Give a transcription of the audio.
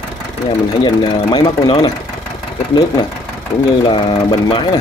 Nhà mình hãy nhìn máy móc của nó nè, kích nước nè, cũng như là bình máy nè.